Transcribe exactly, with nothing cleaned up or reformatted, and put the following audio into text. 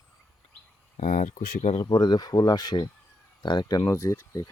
আর কুশি কাটার পরে যে ফুল আসে তার একটা নজির।